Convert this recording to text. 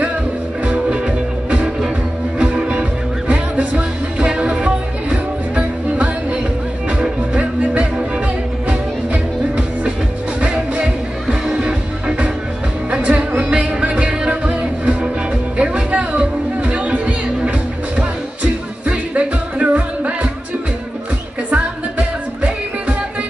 Go. Now there's one in California who's hurting my name. Well, they better ever see. Hey, hey. Until I made my getaway. Here we go. You know what to do. 1, 2, 3, they're gonna run back to me. 'Cause I'm the best baby that they